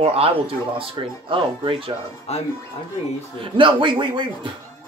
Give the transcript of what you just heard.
Or I will do it off screen. Oh, great job. I'm doing it easily. No, wait, wait, wait.